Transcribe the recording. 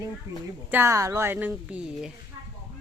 1 ปีบ่ จ้า101 ปี